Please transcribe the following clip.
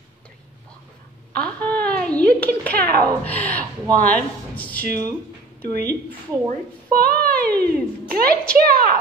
3, 4, 5. Ah, you can count. 1, 2, 3, 4, 5. Good job.